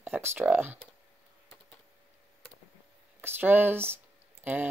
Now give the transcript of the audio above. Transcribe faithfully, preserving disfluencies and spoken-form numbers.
Extra. Extras.